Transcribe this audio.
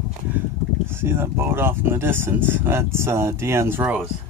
See that boat off in the distance? That's Deanne's Rose.